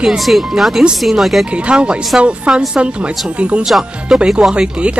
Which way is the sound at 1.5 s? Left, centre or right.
Right.